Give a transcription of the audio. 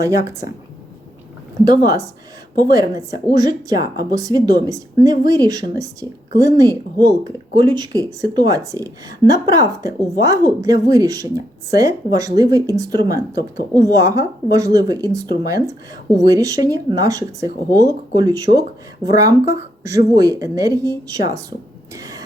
Як це? До вас повернеться у життя або свідомість невирішеності, клини, голки, колючки, ситуації. Направте увагу для вирішення. Це важливий інструмент. Тобто увага – важливий інструмент у вирішенні наших цих голок, колючок в рамках живої енергії часу.